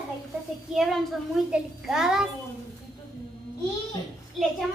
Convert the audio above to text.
Las galletas se quiebran, son muy delicadas. Y le echamos.